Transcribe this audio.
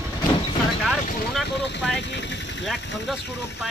सरकार कोरोना को रोक पाएगी कि ब्लैक फंगस को रोक पाएगी?